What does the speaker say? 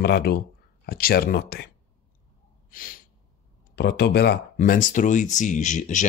Smradu a černoty. Proto byla menstruující žena.